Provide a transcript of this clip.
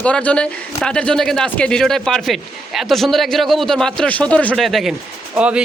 করার জন্য, তাদের জন্য কিন্তু আজকে ভিডিওটাই পারফেক্ট। এত সুন্দর এক জোড়া কবুতর মাত্র 1700 টাকা দেখেন।